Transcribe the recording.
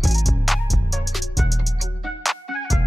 (no speech)